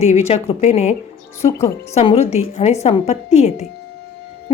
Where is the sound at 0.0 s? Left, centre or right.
Left.